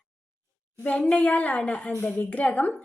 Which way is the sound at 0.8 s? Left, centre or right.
Left.